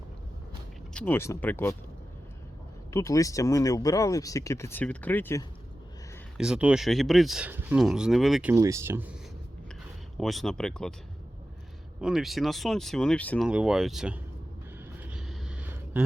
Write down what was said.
Ось, наприклад. Тут листя ми не вбирали, всі китиці відкриті. Із-за того, що гібрид, ну, з невеликим листям. Ось, наприклад. Вони всі на сонці, вони всі наливаються.